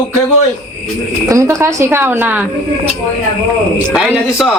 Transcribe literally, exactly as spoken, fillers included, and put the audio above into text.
দুঃখে কই? তুমি তো খাসি খাও না। এই না দিছ।